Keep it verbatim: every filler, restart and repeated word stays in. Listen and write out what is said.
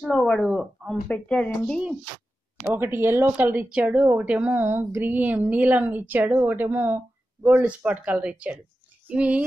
లో వాడు పెట్టాడండి. ఒకటి ఎల్లో కలర్ ఇచ్చాడు, ఒకటేమో గ్రీన్ నీలం ఇచ్చాడు, ఒకటేమో gold spot colour ఇచ్చాడు. ఇవి.